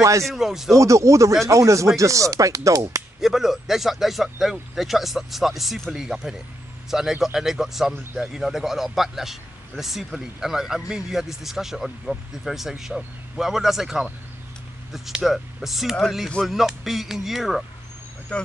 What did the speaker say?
Otherwise, all the rich owners would just spank dough. Yeah, but look, they try to start the Super League up, innit? So and they got some, you know, they got a lot of backlash for the Super League. And like, I mean, you had this discussion on the very same show. Well, what did I say, Karma? The Super League will not be in Europe. I don't.